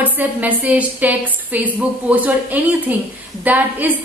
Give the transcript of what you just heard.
WhatsApp message, text, Facebook post or anything that is